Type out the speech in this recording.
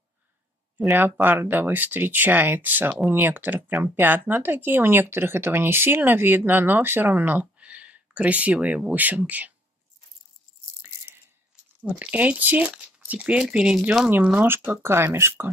Леопардовый встречается у некоторых прям пятна такие, у некоторых этого не сильно видно, но все равно красивые бусинки. Вот эти. Теперь перейдем немножко к камешкам.